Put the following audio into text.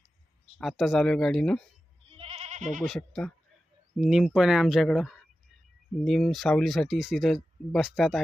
आत्ताच आलो आहे गाडीनं. बघू शकता, निम पण आहे आमच्याकडं. निम सावलीसाठी तिथं बसतात.